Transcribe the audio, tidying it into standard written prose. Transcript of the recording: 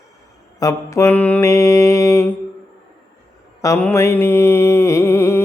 அப்பன் நீ அம்மை நீ.